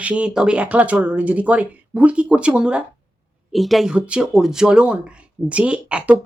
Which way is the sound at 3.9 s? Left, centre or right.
Right.